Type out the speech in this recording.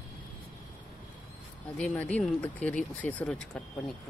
அதே மாதிரி இந்த கீரையும் சிசர் வச்சு கட் பண்ணிக்கலாம்.